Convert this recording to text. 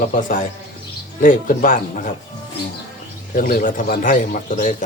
รับภาษา เลขเพื่อนบ้านนะครับ เรื่องเลขรัฐบาลไทยมักจะได้